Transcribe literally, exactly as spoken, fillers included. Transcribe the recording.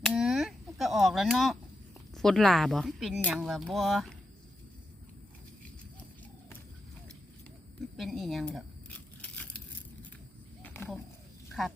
อืมมันก็ออกแล้วเนาะ ฝนลาบ่ มันเป็นอย่างวะบัว มันเป็นอีหยังหรอ บ่ คัก